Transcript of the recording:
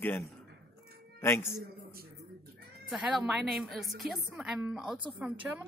Again. Thanks. So hello, my name is Kirsten. I'm also from Germany.